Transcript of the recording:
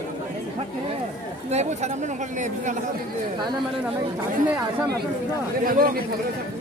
Cha·na mana namai, cha·sine, Assam, Assam.